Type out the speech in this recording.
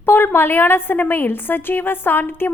ഇപ്പോൾ മലയാള സിനിമയിൽ സജീവ സാന്നിധ്യം.